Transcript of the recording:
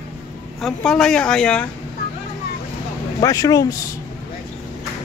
Ampalaya aya. Mushrooms.